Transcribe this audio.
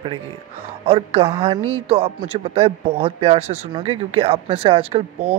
पड़ेगी। और कहानी तो आप मुझे पता है बहुत प्यार से सुनोगे, क्योंकि आप में से आजकल बहुत।